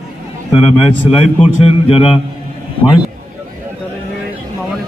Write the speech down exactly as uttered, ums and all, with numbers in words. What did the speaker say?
তারা match live করছেন। যারা দলের হয়ে মামনি।